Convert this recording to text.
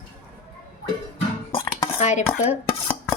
അരപ്പ്.